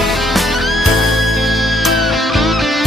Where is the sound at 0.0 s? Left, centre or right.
Centre.